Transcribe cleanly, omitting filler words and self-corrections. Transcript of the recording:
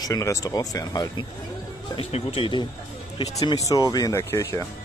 Schönen Restaurant fernhalten. Das ist eigentlich eine gute Idee. Riecht ziemlich so wie in der Kirche.